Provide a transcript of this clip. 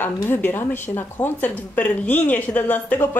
A my wybieramy się na koncert w Berlinie 17